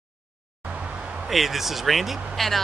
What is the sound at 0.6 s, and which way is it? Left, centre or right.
Vehicle, right.